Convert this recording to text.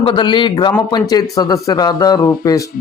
ಸಂದರ್ಭದಲ್ಲಿ ಗ್ರಾಮ ಪಂಚಾಯತ್ ಸದಸ್ಯರಾದ ರೂಪೇಶ್.